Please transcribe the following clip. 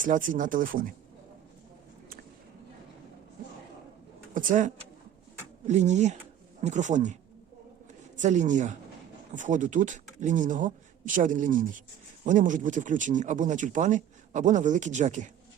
Трансляцій на телефони. Оце лінії мікрофонні. Це лінія входу тут, лінійного, і ще один лінійний. Вони можуть бути включені або на тюльпани, або на великі джеки.